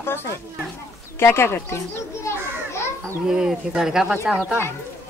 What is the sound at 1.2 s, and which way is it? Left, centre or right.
A child's voice, left.